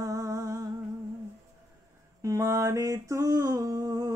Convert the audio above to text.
माने तू।